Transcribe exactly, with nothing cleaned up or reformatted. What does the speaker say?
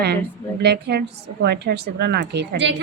হ্যাঁ, black heads, white heads এগুলো নাকেই থাকে।